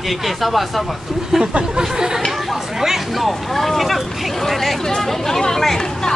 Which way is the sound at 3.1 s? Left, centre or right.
Centre.